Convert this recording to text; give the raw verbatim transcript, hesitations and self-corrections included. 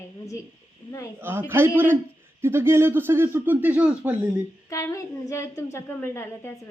म्हणजे नाही हा, तिथं खाईपर्यंत तिथं गेले तर सगळे तुटून त्याच्यावरच पडलेली. काय माहित नाही, ज्यावेळी तुमच्या कमेंट आल्या त्याच.